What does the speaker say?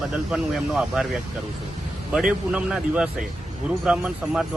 બદલ પણ હું એમનો આભાર વ્યક્ત કરું છું. બડે પૂનમના દિવસે ગુરુ બ્રાહ્મણ સમાજ.